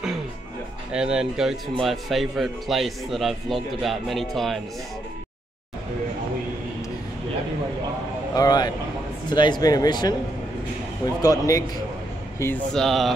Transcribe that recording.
And then go to my favorite place that I've vlogged about many times. Alright, today's been a mission. We've got Nick. He's